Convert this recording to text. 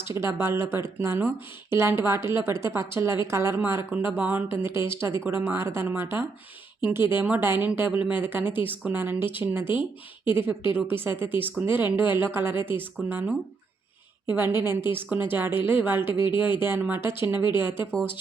డబ్బాల్లో పెడుతున్నాను. ఇలాంటి వాటిల్లో పెడితే పచ్చళ్ళు అవి కలర్ మారకుండా బాగుంటుంది, టేస్ట్ అది కూడా మారదనమాట. ఇంక ఇదేమో డైనింగ్ టేబుల్ మీద కానీ తీసుకున్నానండి చిన్నది. ఇది 50 రూపీస్ అయితే తీసుకుంది. రెండు ఎల్లో కలరే తీసుకున్నాను. ఇవండి నేను తీసుకున్న జాడీలు. ఇవాళ వీడియో ఇదే అనమాట. చిన్న వీడియో అయితే పోస్ట్.